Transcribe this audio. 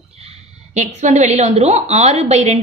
X வந்து வெளியில் வந்துடும். 6/2.